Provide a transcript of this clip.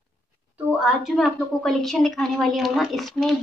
तो आज जो मैं आप लोग को कलेक्शन दिखाने वाली हूँ ना, इसमें।